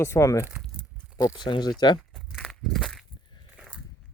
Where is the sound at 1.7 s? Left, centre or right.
Centre.